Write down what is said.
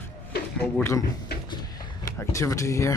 More woodland activity here.